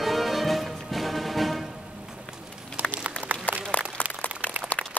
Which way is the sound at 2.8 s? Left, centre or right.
Right.